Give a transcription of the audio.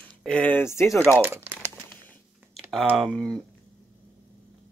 Is these are $1.